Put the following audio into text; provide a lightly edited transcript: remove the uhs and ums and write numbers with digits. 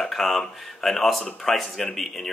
.com, and also the price is going to be in your